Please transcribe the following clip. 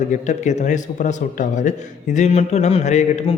கெட்டப்க்கு ஏற்ற மாதிரி சூப்பராக சூட் ஆவார். இது மட்டும் இல்லாமல் நிறைய கெட்டப்பும்.